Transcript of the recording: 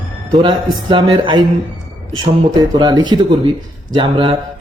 তোরা ইসলামের আইন সম্মতে তোরা লিখিত করবি যে আমরা।